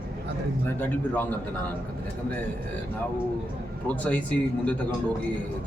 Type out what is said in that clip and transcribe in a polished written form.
That will be wrong ಅಂತ ನಾನು ಅನ್ಕೊಂತೀನಿ. ಯಾಕಂದರೆ ನಾವು ಪ್ರೋತ್ಸಾಹಿಸಿ ಮುಂದೆ ತಗೊಂಡು ಹೋಗಿ.